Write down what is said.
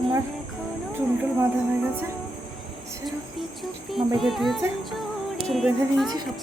আমার চুল টুল বাঁধা হয়ে গেছে, মা বেঁধে দিয়েছে, চুল বেঁধে দিয়েছি সব।